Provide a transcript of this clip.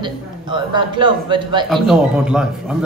About love, but about No, about life. I'm